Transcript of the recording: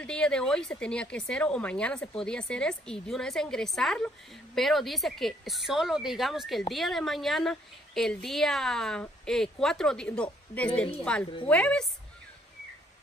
El día de hoy se tenía que hacer o mañana se podía hacer es y de una vez ingresarlo, pero dice que solo digamos que el día de mañana, el día 4, no, desde el jueves.